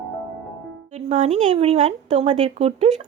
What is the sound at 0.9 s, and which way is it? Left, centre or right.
Speech, right.